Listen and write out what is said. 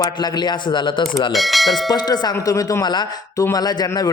वाट लागली, असं झालं, तसं झालं. तर स्पष्ट सांगतो मी तुम्हाला, तुम्हाला ज्यांना.